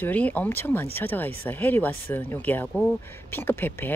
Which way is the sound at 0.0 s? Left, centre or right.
Centre.